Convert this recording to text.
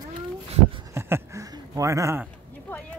Why not? You put your